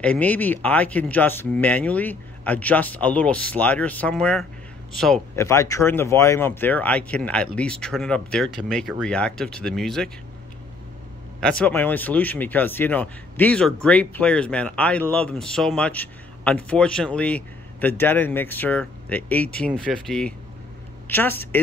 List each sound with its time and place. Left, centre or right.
0.0 s speech: centre
11.4 s speech: centre